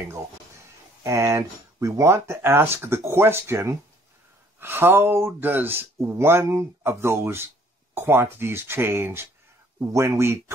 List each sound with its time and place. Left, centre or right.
1.0 s speech: right